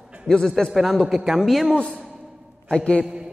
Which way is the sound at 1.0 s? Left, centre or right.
Centre.